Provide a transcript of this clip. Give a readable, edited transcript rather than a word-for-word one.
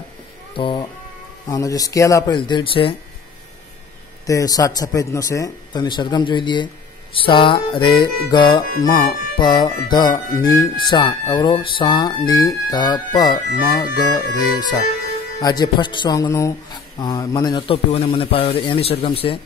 તો આનો જે સ્કેલ આપણે લીધેલ છે તે સાત સફેદનો છે. તો એની સરગમ જોઈ લઈએ. સા રે ગ મ પ ધ ની સા, અવરો સા ની ધ પ મ ગ રે સા. આ જે ફર્સ્ટ સોંગનું મને નતો પીવો ને મને પાયો રે એની સરગમ છે.